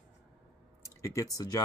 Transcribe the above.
It gets the job.